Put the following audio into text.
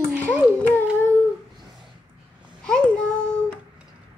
Hello. Hello.